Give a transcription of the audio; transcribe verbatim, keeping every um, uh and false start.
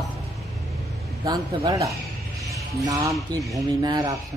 दंतवर्ड़ा नाम की भूमि में राक्षस।